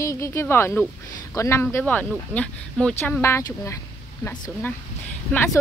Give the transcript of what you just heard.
Cái vòi nụ, có 5 cái vòi nụ nhá, 130 ngàn. Mã số 5. Mã số